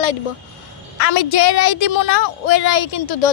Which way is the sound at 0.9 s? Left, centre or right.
Left.